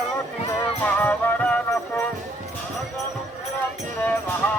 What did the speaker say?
তীরে মহাবারাণসী।